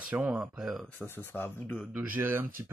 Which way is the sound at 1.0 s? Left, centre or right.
Left.